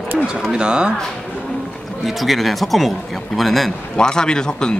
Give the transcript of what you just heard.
자, 갑니다. 이 두 개를 그냥 섞어 먹어볼게요. 이번에는 와사비를 섞은.